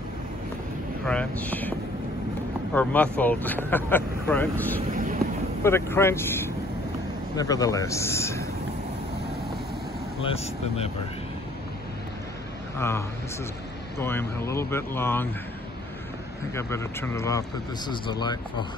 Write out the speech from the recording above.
Crunch, or muffled crunch, but a crunch nevertheless. Less than ever. This is going a little bit long. I think I better turn it off, but this is delightful.